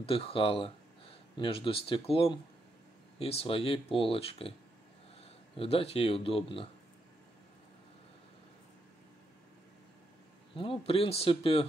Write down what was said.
Отдыхала между стеклом и своей полочкой. Видать, ей удобно. Ну, в принципе,